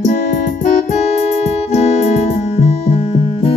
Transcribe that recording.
(no speech)